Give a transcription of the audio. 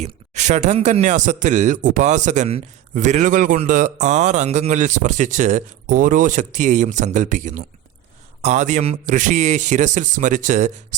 ഷഡംഗന്യാസത്തിൽ ഉപാസകൻ വിരലുകൾ കൊണ്ട് 6 അംഗങ്ങളിൽ സ്പർശിച്ച് ഓരോ ശക്തിയെയും സങ്കല്പിക്കുന്നു. ആദ്യം ഋഷിയെ ശിരസിൽ സ്മരിച്ച്.